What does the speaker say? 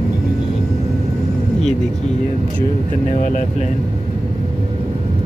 ये देखिए, ये जो उतरने वाला है प्लेन।